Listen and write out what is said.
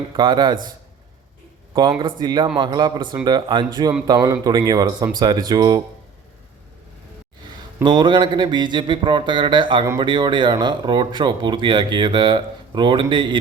കാരാജ്, കോൺഗ്രസ് ജില്ലാ മഹിളാ president Anju M Thamalam തുടങ്ങിയവർ സംസാരിച്ചു. നൂറുകണക്കിന് ബിജെപി പ്രവർത്തകരുടെ അകമ്പടിയോടെയാണ് റോഡ് ഷോ പൂർത്തിയാക്കിയത്. റോഡിന്റെ